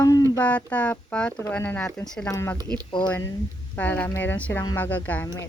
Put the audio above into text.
Ang bata pa, turuan na natin silang mag-ipon para meron silang magagamit.